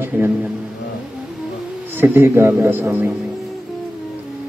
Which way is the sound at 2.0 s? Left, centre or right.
Right.